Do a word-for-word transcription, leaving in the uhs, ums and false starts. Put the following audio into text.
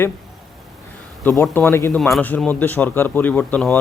তো বর্তমানে কিন্তু মানুষের মধ্যে সরকার পরিবর্তন হওয়ার।